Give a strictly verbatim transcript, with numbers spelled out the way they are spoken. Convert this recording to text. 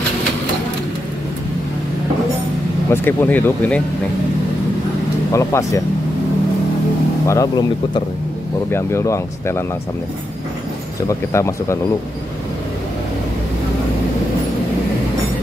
Meskipun hidup ini nih, kok lepas ya. Padahal belum diputer, baru diambil doang setelan langsamnya. Coba kita masukkan dulu.